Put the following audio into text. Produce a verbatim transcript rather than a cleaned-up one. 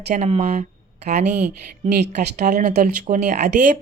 వచ్చానమ్మా. కానీ నీ కష్టాలను తలుచుకొని అదే.